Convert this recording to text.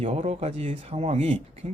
여러 가지 상황이.